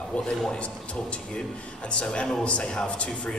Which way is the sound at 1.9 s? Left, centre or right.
Left.